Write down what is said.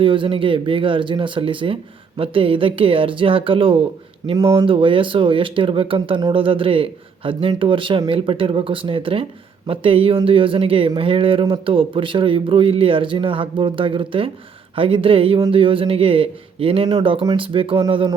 ಯೋಜನೆಗೆ ಬೇಗ ಅರ್ಜಿನ ಸಲ್ಲಿಸಿ. ಮತ್ತು ಇದಕ್ಕೆ ಅರ್ಜಿ ಹಾಕಲು ನಿಮ್ಮ ಒಂದು ವಯಸ್ಸು ಎಷ್ಟಿರಬೇಕಂತ ನೋಡೋದಾದರೆ 18 ವರ್ಷ ಮೇಲ್ಪಟ್ಟಿರಬೇಕು ಸ್ನೇಹಿತರೆ. ಮತ್ತು ಈ ಒಂದು ಯೋಜನೆಗೆ ಮಹಿಳೆಯರು ಮತ್ತು ಪುರುಷರು ಇಬ್ಬರೂ ಇಲ್ಲಿ ಅರ್ಜಿನ ಹಾಕಬಹುದಾಗಿರುತ್ತೆ. ಹಾಗಿದ್ದರೆ ಈ ಒಂದು ಯೋಜನೆಗೆ ಏನೇನು ಡಾಕ್ಯುಮೆಂಟ್ಸ್ ಬೇಕು ಅನ್ನೋದು.